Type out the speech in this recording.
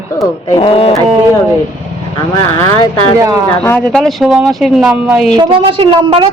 তো তাই যাইতেই হবে আমার। আয় তাড়াতাড়ি দাদা। আচ্ছা, তাহলে শোভা মাসির নাম্বার। শোভা মাসির নাম্বার।